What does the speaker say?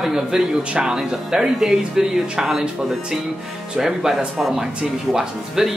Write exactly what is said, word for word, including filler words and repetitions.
A video challenge, a thirty days video challenge for the team. So everybody that's part of my team, if you're watching this video,